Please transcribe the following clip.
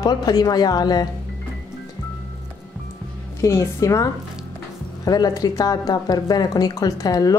Polpa di maiale finissima, averla tritata per bene con il coltello.